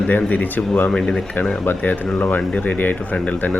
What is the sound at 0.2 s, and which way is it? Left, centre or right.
Speech, left.